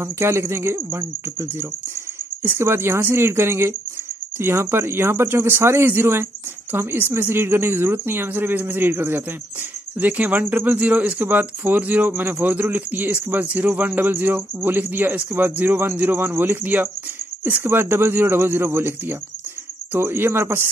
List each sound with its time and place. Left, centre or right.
0.0 s speech: right